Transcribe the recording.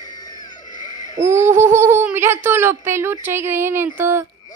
Mirá todos los peluches que vienen todos.